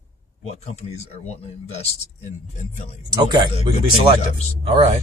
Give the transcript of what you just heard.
What companies are wanting to invest in Findlay. Okay, we can be selective. Jobs. All right.